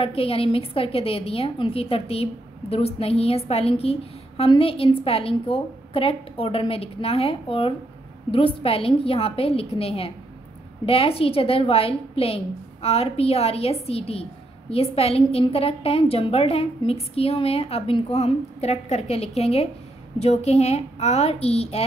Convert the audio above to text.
के यानी मिक्स करके दे दिए हैं, उनकी तरतीब दुरुस्त नहीं है स्पेलिंग की। हमने इन स्पेलिंग को करेक्ट ऑर्डर में लिखना है और दुरुस्त स्पेलिंग यहाँ पे लिखने हैं। Dash each other while playing, RPRESCT, ये स्पेलिंग इनकरेक्ट हैं, जम्बल्ड हैं, मिक्स किए हुए हैं। अब इनको हम करेक्ट करके लिखेंगे, जो कि हैं RESPECT।